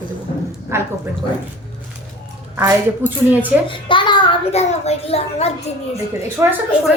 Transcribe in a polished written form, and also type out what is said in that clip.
দেবো কালকে ওপেন করে। আর এই যে পুচু নিয়েছে। দাঁড়াও, আমি দেখাবো, এগুলো আমার জিনিস। দেখে সরে সরে।